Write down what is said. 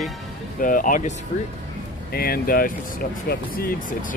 The August fruit, and spit out the seeds. It's